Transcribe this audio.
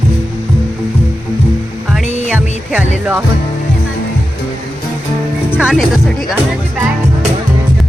आणि आम्ही इथे आलेलो आहोत. छान आहे तसं ठिकाण.